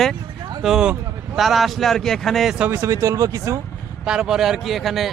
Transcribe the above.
তো তারা আসলে আর কি এখানে ছবি ছবি তুলবো কিছু, তারপরে আর কি এখানে।